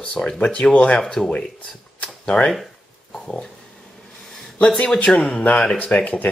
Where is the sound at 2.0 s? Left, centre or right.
Centre.